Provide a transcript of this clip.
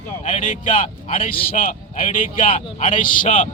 আড়াইকা 250, আড়াইকা 250।